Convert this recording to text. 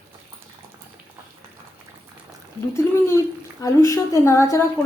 2-3 minute আলুর সাথে নাড়াচাড়া করে।